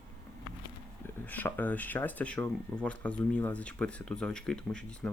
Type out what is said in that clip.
Щастя, що Ворскла зуміла зачепитися тут за очки, тому що дійсно.